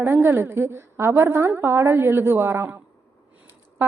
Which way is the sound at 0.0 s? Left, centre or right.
Right.